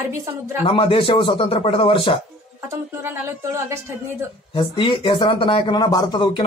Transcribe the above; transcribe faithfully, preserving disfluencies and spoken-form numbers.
ಅರಬ್ಬಿ ಸಮುದ್ರ. ನಮ್ಮ ದೇಶವು ಸ್ವತಂತ್ರ ಪಡೆದ ವರ್ಷ? ಹತ್ತೊಂಬತ್ತು ನೂರ ನಲವತ್ತೇಳು ಆಗಸ್ಟ್ ಹದಿನೈದು. ಹೆಸ್- ಈ ಹೆಸರಾಂತ ನಾಯಕನನ್ನ ಭಾರತದ ಉಕ್ಕಿನ.